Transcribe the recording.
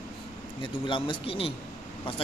Kena tunggu lama sikit ni. Pasal.